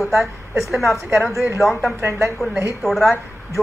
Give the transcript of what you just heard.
होता है। इसलिए मैं आपसे कह रहा हूँ जो ये long term trend line को नहीं तोड़ रहा है, जो।